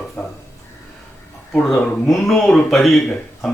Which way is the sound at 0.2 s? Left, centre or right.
Left.